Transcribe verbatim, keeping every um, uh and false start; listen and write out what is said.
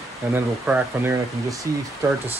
And then it'll crack from there, and I can just see, start to